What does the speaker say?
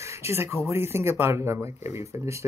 She's like, well, what do you think about it? I'm like, have you finished it?